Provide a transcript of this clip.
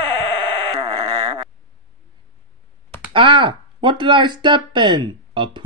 Ah! What did I step in? A